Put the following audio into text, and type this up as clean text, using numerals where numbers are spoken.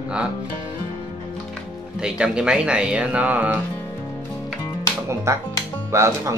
Đó. Thì trong cái máy này nó bấm công tắc và ở cái phần.